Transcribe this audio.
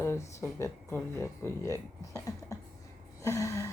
Sugat buyag-buyag.